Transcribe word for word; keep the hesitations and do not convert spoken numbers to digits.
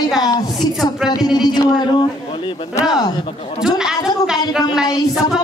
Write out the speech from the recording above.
शिक्षक प्रतिनिधिज्यूहरू र जुन आजको कार्यक्रमलाई सफल।